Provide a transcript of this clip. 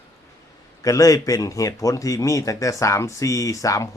ก็เลยเป็นเหตุผลที่มีตั้งแต่ 34 36